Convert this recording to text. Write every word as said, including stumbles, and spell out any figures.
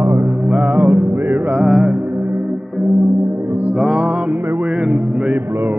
Clouds may rise, the stormy winds may blow.